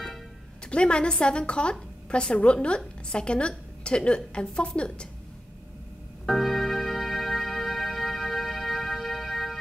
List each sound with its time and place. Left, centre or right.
0.7 s a woman's voice: left
6.2 s music: centre